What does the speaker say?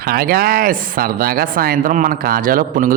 Hi guys, సరదాగా సాయంత్రం మన కాజాలో పునుగులు.